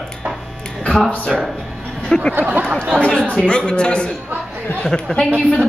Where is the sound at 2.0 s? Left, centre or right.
Centre.